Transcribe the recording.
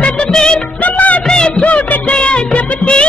तस्वीर, कमा से छूट गया जब।